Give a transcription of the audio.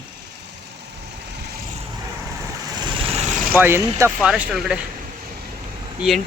ಎಂಥ ಫಾರೆಸ್ಟ್ ಒಳಗಡೆ ಈ.